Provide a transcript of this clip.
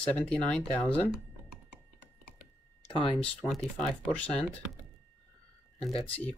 79,000 times 25%, and that's equal.